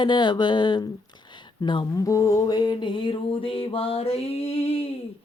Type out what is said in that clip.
நம்புவேன் இறுதி வரை.